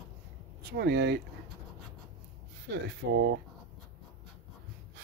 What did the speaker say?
28, 34,